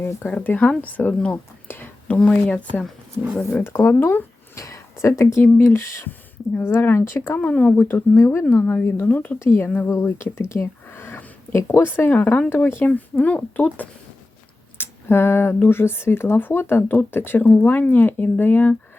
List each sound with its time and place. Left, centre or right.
0.3 s speech: left
1.6 s whispering: left
2.1 s speech: centre
3.6 s speech: left
4.5 s a sound: left
5.4 s speech: left
7.3 s speech: left
9.4 s speech: left
10.5 s a sound: left
11.5 s speech: left
14.8 s a sound: left
15.7 s speech: left